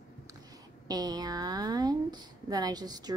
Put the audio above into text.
And then I just drew